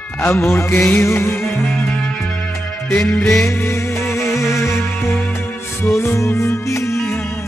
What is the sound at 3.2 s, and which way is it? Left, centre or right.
Music, centre.